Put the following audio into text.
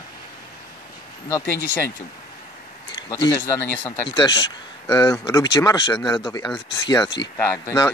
No 50. Bo to też dane nie są tak. I też robicie marsze Narodowej Antypsychiatrii. Tak.